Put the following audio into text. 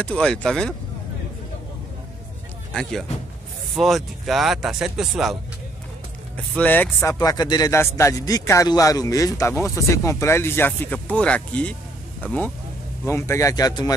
Olha, tá vendo? Aqui, ó. Ford Ka, tá certo, pessoal? Flex, a placa dele é da cidade de Caruaru mesmo, tá bom? Se você comprar, ele já fica por aqui, tá bom? Vamos pegar aqui a turma.